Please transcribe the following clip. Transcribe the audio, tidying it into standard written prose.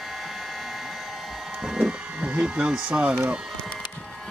Heat the other side up.